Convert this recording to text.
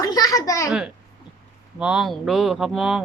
หน้าตัวเอง เออ มองดูเขามอง